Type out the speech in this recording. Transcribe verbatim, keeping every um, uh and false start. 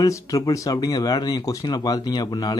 Triples அப்படிங்கிற வேர்டை நீங்கள் கொஸ்டினில் பார்த்துட்டீங்க அப்படின்னாலே.